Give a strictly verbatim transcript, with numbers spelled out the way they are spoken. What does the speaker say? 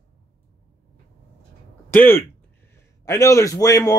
Dude, I know there's way more.